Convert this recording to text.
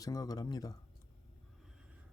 생각을 합니다.